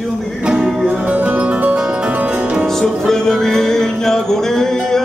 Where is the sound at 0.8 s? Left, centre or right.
Right.